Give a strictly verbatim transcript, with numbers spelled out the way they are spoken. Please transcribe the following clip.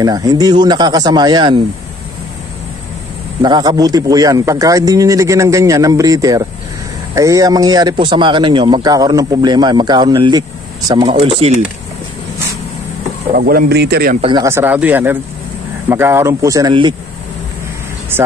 Hindi ho nakakasama yan. Nakakabuti po yan. Pagka hindi nyo nilagyan ng ganyan, ng breather, ay ang mangyayari po sa makina nyo, magkakaroon ng problema, magkakaroon ng leak sa mga oil seal. Pag walang breather yan, pag nakasarado yan, magkakaroon po siya ng leak.